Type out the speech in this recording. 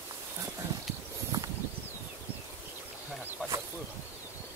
Faz a curva.